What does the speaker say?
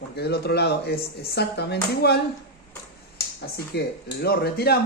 Porque del otro lado es exactamente igual. Así que lo retiramos.